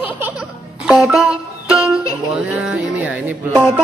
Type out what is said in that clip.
Tombolnya ini ya, ini belum.